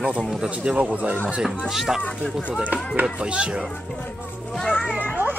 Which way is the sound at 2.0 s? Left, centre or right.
Left.